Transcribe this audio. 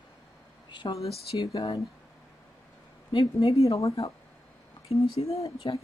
Show this to you good. Maybe it'll work out. Can you see that? Jack?